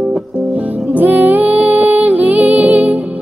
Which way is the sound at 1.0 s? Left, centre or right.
Right.